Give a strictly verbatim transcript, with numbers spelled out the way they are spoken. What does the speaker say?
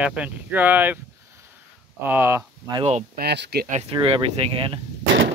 Half inch drive. Uh, my little basket I threw everything in.